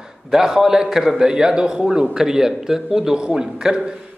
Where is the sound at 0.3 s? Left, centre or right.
Centre.